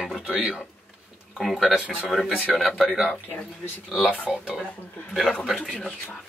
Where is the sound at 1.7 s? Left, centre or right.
Centre.